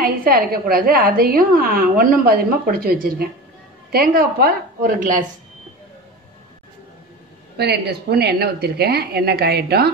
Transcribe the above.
நைஸாக அரைக்கக்கூடாது, அதையும் ஒன்றும் பாதியமாக பொடிச்சு வச்சுருக்கேன். தேங்காய் பால் ஒரு கிளாஸ். இப்போ 2 ஸ்பூன் எண்ணெய் ஊற்றிருக்கேன். எண்ணெய் காயட்டும்.